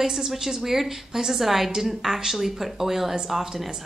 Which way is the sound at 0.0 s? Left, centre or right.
Right.